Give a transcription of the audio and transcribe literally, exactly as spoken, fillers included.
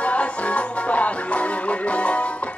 Kasih.